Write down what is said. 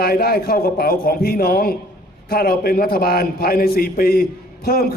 รายได้เข้ากระเป๋าของพี่น้อง ถ้าเราเป็นรัฐบาลภายใน 4 ปีเพิ่ม